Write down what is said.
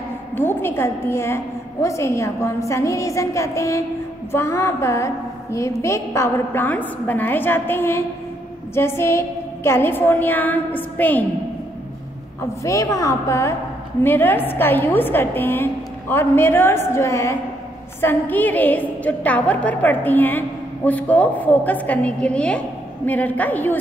धूप निकलती है, उस एरिया को हम सनी रीजन कहते हैं। वहाँ पर ये big power plants बनाए जाते हैं, जैसे कैलिफोर्निया, स्पेन। अब वे वहाँ पर मिरर्स का यूज़ करते हैं और मिरर्स जो है सन की रेज जो टावर पर पड़ती हैं उसको फोकस करने के लिए मिरर का यूज़।